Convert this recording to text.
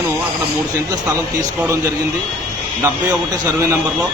అక్కడ 3 సెంట్ల స్థలం తీసుకోవడం జరిగింది. 71 సర్వే నెంబర్లో.